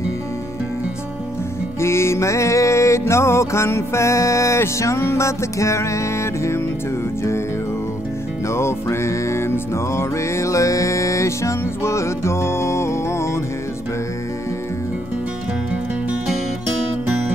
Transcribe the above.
He made no confession, but they carried him to jail. No friends nor relations would go on his bail.